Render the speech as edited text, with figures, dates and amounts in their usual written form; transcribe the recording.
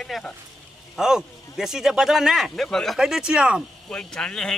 हौ बेसी जब बदला ना कह दै छी हम। कोई जाने है।